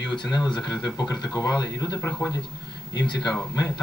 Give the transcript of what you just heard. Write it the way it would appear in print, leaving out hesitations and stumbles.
Її оцінили, покритикували, і люди приходять, їм цікаво. Ми